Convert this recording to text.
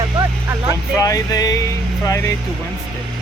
ก็ a lot From Friday to Wednesday.